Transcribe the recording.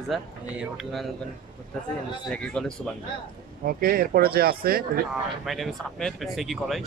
আমি hotel management করতেছি সেকি কলেজ, সুবাং। ওকে, এরপরে যে আছে? My name is Ahmed at Segi College.